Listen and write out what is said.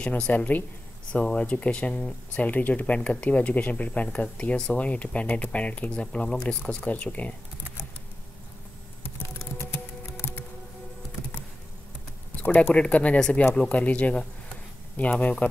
और salary. So education salary जो depend करती है वो एजुकेशन पर डिपेंड करती है। सो ये डिपेंडेंट डिपेंडेंट की एग्जांपल हम लोग डिस्कस कर चुके हैं। इसको डेकोरेट करना जैसे भी आप लोग कर लीजिएगा। यहाँ पे।